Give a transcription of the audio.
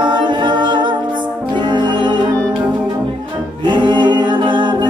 Herz.